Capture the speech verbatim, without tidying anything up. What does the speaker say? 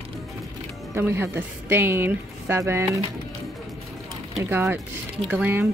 Then we have the Stain, seven. They got Glam.